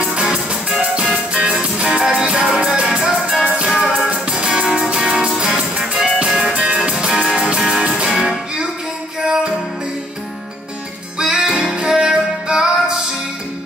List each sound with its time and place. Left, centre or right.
0.0 s music: centre
3.4 s music: centre
3.7 s music: centre
4.1 s music: centre
11.1 s music: centre